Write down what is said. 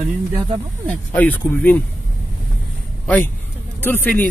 Aí o Scooby vindo. Aí, tudo feliz.